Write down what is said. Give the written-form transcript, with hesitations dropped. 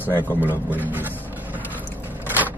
Like coming up with this.